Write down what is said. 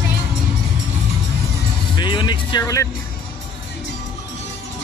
See you next year ulit.